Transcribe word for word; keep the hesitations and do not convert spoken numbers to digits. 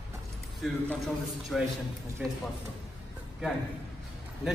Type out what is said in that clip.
To control the situation as best possible. Okay.